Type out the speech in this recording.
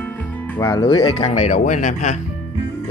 Và lưới e căng đầy đủ anh em ha.